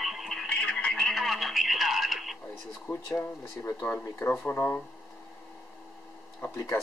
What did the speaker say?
Ahí se escucha, le sirve todo el micrófono. Aplicación.